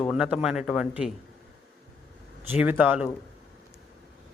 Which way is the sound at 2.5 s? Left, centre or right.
Centre.